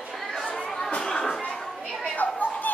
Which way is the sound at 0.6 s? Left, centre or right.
Centre.